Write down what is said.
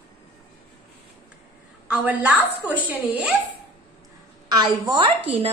Our last question is, I work in a